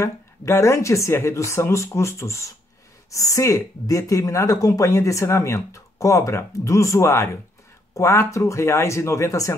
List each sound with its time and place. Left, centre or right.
0.0 s speech: left